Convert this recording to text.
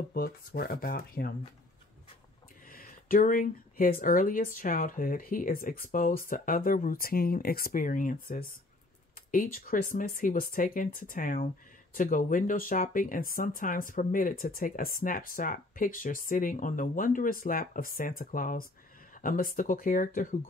Books were about him. During his earliest childhood, he is exposed to other routine experiences. Each Christmas, he was taken to town to go window shopping and sometimes permitted to take a snapshot picture sitting on the wondrous lap of Santa Claus, a mystical character who